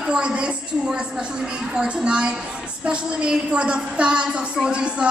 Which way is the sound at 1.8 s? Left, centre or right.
Centre.